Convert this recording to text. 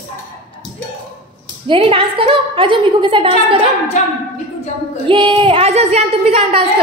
Jenny dance करो, आज मीकू के साथ डांस करो। जंप मीकू जंप करो। ये आज जियान तुम भी डांस करो।